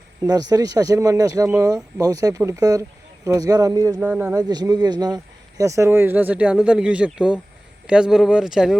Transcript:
Nursery शासन मान्य असल्यामुळं भाऊसाहेब फुंडकर रोजगार हमी योजना, नाना देशमुख योजना या सर्व योजनासाठी अनुदान घेऊ शकतो. त्याचबरोबर चॅनल.